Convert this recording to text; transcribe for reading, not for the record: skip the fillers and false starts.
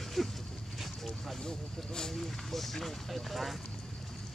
អូខាច់នោះគិតនោះបើនោះថៃទៅ។